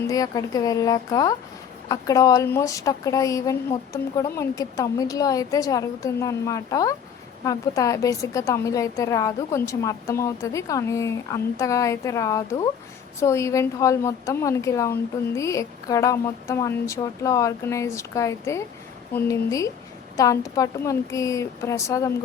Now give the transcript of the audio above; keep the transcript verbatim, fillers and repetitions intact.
అక్కడికి వెళ్ళాక అక్కడ ఆల్మోస్ట్ అక్కడ ఈవెంట్ మొత్తం కూడా మనకి తమిళ్లో అయితే జరుగుతుందన్నమాట. నాకు త బేసిక్గా తమిళ్ అయితే రాదు, కొంచెం అర్థమవుతుంది కానీ అంతగా అయితే రాదు. So event hall మొత్తం మనకి ఇలా ఉంటుంది. ఎక్కడ మొత్తం అన్ని చోట్ల ఆర్గనైజ్డ్గా అయితే ఉండింది. దాంతోపాటు మనకి ప్రసాదం.